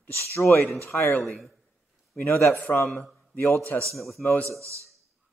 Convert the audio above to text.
Destroyed entirely. We know that from the Old Testament with Moses.